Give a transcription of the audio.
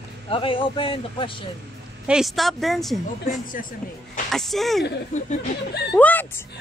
Okay, open the question. Hey, stop dancing. Open sesame. I said, what?